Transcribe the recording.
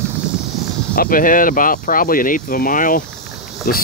Up ahead, about probably an eighth of a mile, the